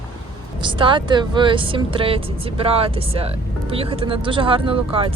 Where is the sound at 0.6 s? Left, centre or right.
Centre.